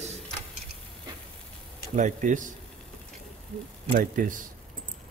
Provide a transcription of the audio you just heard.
Like this, like this.